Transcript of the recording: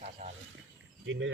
กินไม่